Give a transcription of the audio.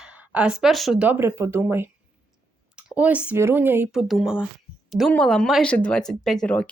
А спершу добре подумай. Ось Віруня і подумала. Думала майже 25 років.